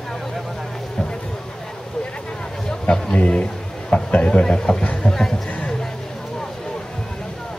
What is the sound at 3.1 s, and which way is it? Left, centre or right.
A man's voice, left.